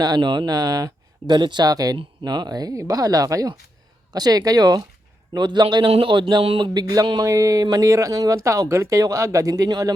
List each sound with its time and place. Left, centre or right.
0.0 s speech: right
2.7 s speech: right
5.3 s a man's voice: right
9.6 s speech: right